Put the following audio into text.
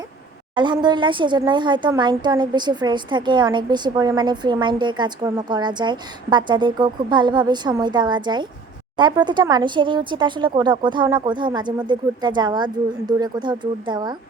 আলহামদুলিল্লাহ, সেজন্যই হয়তো মাইন্ডটা অনেক বেশি ফ্রেশ থাকে, অনেক বেশি পরিমাণে ফ্রি মাইন্ডে কাজকর্ম করা যায়, বাচ্চাদেরকেও খুব ভালোভাবে সময় দেওয়া যায়। তাই প্রতিটা মানুষেরই উচিত আসলে কোথাও না কোথাও মাঝে মধ্যে ঘুরতে যাওয়া, দূরে কোথাও ট্যুর দেওয়া।